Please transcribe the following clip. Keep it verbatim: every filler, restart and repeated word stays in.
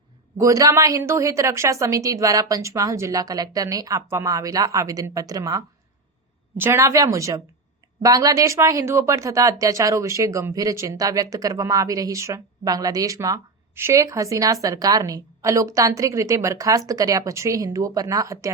ગોધરામાં હિન્દુ હિત રક્ષા સમિતિ દ્વારા પંચમહાલ જિલ્લા કલેક્ટરને આપવામાં આવેલા આવેદનપત્રમાં જણાવ્યા મુજબ, બાંગ્લાદેશમાં હિન્દુઓ પર થતા અત્યાચારો વિશે ગંભીર ચિંતા વ્યક્ત કરવામાં આવી રહી છે. બાંગ્લાદેશમાં શેખ હસીના સરકારને અલોકતાંત્રિક રીતે બરખાસ્ત કર્યા પછી હિન્દુઓ પરના અત્યાચાર.